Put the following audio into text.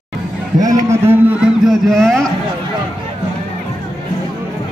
Hiai lam a bawng lut om ziahziah.